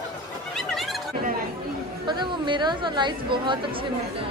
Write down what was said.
पता है वो मिरर्स और लाइट्स बहुत अच्छे मिलते हैं।